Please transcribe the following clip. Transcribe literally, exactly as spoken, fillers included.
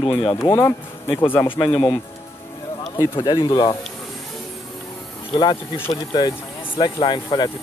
Indulni a drónom, méghozzá most megnyomom itt, hogy elindul a... És akkor látjuk is, hogy itt egy slackline felett.